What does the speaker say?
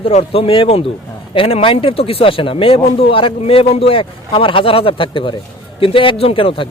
অর্থ মেয়ে বন্ধু। এখানে মাইন্ডের তো কিছু আসে না। মেয়ে বন্ধু আর এক মেয়ে বন্ধু এক আমার হাজার হাজার থাকতে পারে, কিন্তু একজন কেন থাকবে?